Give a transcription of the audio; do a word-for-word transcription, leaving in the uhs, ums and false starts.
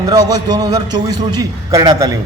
पंधरा ऑगस्ट दोन हजार चोवीस रोजी करण्यात आले होते.